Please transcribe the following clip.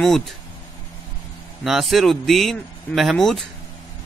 Nasiruddin Mahmood.